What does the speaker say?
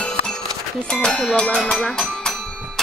Can you say hi to Lola and Lola?